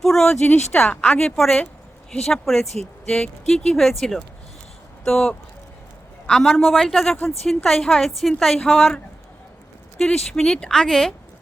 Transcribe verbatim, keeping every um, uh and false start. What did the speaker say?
পুরো জিনিসটা আগে পরে হিসাব করেছি যে কি কি হয়েছিল। তো আমার মোবাইলটা যখন ছিনতাই হয়, ছিনতাই হওয়ার তিরিশ মিনিট আগে।